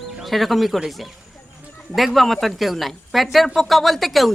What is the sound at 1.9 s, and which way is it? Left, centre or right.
Speech, centre.